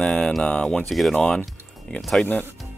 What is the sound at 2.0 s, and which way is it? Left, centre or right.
Speech, centre.